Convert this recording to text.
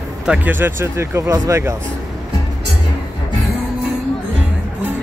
Takie rzeczy tylko w Las Vegas.